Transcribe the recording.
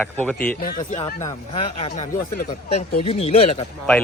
ปกติ แม่ก็สิอาบน้ำหาอาบน้ำอยู่ว่าเสร็จแล้วก็แต่งตัวอยู่นี่เลยแล้วก็ ไป